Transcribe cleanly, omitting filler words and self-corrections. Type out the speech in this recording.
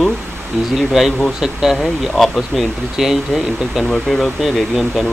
Easily drive हो सकता है। ये आपस में इंटरचेंज है, इंटर कन्वर्टेड होते हैं, रेडियन।